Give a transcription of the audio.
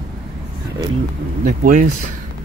Después.